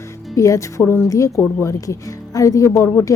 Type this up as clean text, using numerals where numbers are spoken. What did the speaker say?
পেঁয়াজ ফোড়ন দিয়ে করবো আর কি। আর এদিকে বরবটি।